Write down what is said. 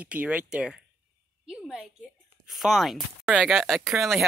Right there. You make it. Fine. I currently have.